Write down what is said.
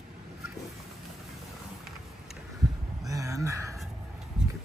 Then get